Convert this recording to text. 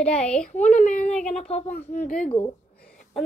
Today, what am I going to pop on Google? And